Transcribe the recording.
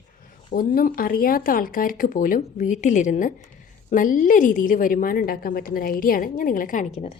ഒന്നും അറിയാത്ത ആൾക്കാർക്ക് പോലും വീട്ടിലിരുന്ന് നല്ല രീതിയിൽ വരുമാനം ഉണ്ടാക്കാൻ പറ്റുന്നൊരു ഐഡിയ ആണ് ഞാൻ നിങ്ങളെ കാണിക്കുന്നത്.